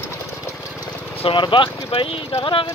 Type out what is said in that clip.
سمرباغ کې به یې دغه راغلی.